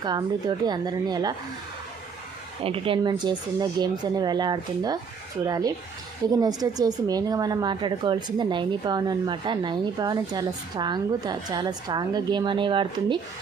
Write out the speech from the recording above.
Comedy తోటి అందరినీ ఎలా ఎంటర్టైన్మెంట్ చేస్తుందో, గేమ్స్ అనేవి ఎలా ఆడుతుందో చూడాలి. ఇక నెక్స్ట్ వచ్చేసి మెయిన్గా మనం మాట్లాడుకోవాల్సింది నయని పవన్ అనమాట. నయని పవన్ చాలా స్ట్రాంగ్గా గేమ్ అనేవి ఆడుతుంది.